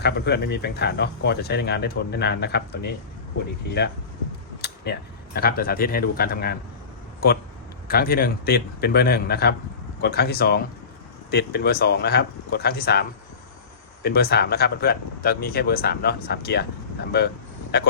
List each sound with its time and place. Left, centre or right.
0.0 s speech: left
4.6 s speech: left
7.9 s speech: left